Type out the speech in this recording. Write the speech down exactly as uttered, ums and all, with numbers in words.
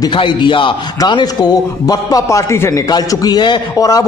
दिखाई दिया। दानिश को बसपा पार्टी से निकाल चुकी है और अब।